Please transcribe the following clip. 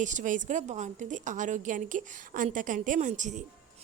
Taste wise కూడా బాగుంటుంది, ఆరోగ్యానికి అంతకంటే మంచిది.